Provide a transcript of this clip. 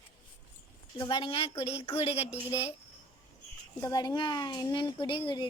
இங்கே பாருங்க, குடி கூடு கட்டிக்கிட்டு. இங்கே பாருங்க, இன்னொன்று குடி கூடு.